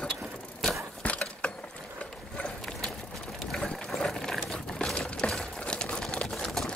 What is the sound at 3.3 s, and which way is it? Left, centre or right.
Ratchet, centre.